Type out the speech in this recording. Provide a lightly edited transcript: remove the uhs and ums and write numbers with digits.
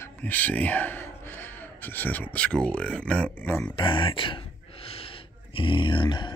Let me see. It says what the school is. No, not on the back. And